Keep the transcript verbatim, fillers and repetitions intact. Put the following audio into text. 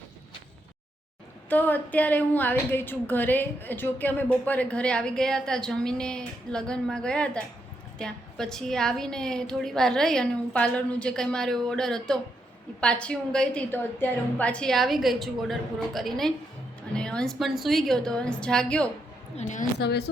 તો અત્યારે હું આવી ગઈ છું ઘરે. જો કે અમે બપોરે ઘરે આવી ગયા હતા, જમીને લગ્નમાં ગયા હતા ત્યાં. પછી આવીને થોડી વાર રહી અને હું પાર્લરનું જે કંઈ મારો ઓર્ડર હતો એ પાછી હું ગઈ હતી, તો અત્યારે હું પાછી આવી ગઈ છું ઓર્ડર પૂરો કરીને. અને અંશ પણ સૂઈ ગયો, તો અંશ જાગ્યો અને અંશ હવે શું.